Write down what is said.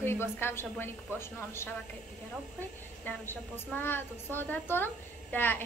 باز کم شه بانی که باش نان شبکه دیگر را بخوری نمی‌شه. باز من دوستا عادت دارم در.